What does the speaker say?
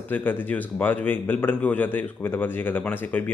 कर दीजिए। उसके बाद जो एक बेल बटन भी हो जाता है उसको भी दबा दीजिएगा। दबाने से कोई भी।